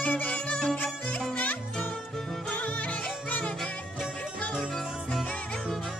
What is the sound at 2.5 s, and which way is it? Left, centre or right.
Music, left.